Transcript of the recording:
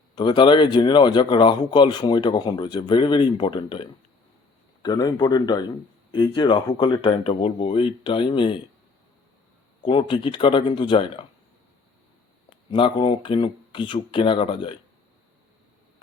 তবে তার আগে জেনে নেওয়া যাক রাহুকাল সময়টা কখন রয়েছে। Very very important time. কেন ইম্পর্টেন্ট টাইম? এই যে রাহুকালের টাইমটা বলবো, এই টাইমে কোনো টিকিট কাটা কিন্তু যায় না, না কোনো কিছু কেনাকাটা যায়।